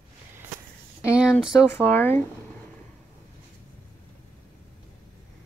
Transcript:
And so far,